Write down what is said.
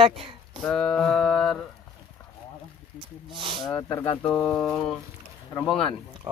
Tergantung rombongan.